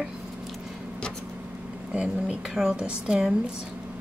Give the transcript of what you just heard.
Then let me curl the stems.